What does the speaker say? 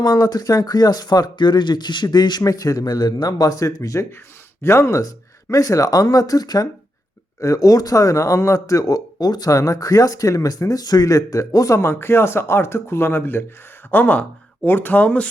Anlatırken kıyas, fark, görece, kişi, değişme kelimelerinden bahsetmeyecek. Yalnız mesela anlatırken ortağına, anlattığı ortağına kıyas kelimesini söyletti. O zaman kıyası artık kullanabilir. Ama ortağımız